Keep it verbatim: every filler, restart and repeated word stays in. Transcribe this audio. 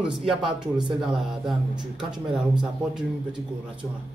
Il n'y a pas trop de sel dans la, dans la nourriture. Quand tu mets l'arôme, ça apporte une petite coloration là.